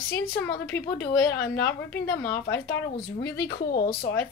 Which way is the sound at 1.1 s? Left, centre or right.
Left.